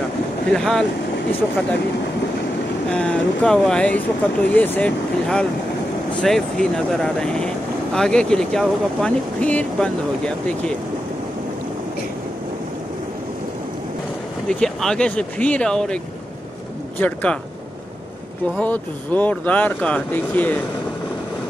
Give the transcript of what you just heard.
फिलहाल इस वक्त अभी रुका हुआ है। इस वक्त तो ये साइड फ़िलहाल सेफ ही नज़र आ रहे हैं। आगे के लिए क्या होगा, पानी फिर बंद हो गया। अब देखिए आगे से फिर और एक झटका बहुत ज़ोरदार का, देखिए।